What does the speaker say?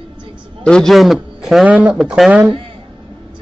AJ McCarron.